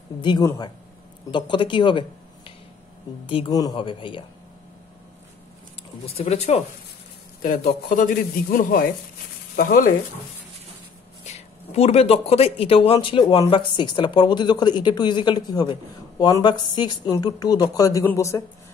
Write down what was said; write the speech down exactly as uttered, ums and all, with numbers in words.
দ্বিগুণ হয়। দক্ষতা কি হবে? দ্বিগুণ হবে ভাইয়া, বুঝতে পেরেছো? তাহলে দক্ষতা যদি দ্বিগুণ হয়, তাহলে পূর্বে দক্ষতা ইটা ওয়ান ছিল ওয়ান ভাগ সিক্স, তাহলে পরবর্তী দক্ষতা eta two is equal কি হবে? ওয়ান ভাগ six into two, দক্ষতা দ্বিগুণ বলছে।